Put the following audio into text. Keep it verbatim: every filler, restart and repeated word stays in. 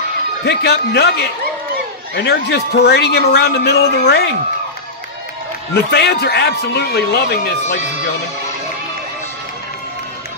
Pick up Nugget, and they're just parading him around the middle of the ring. And the fans are absolutely loving this, ladies and gentlemen.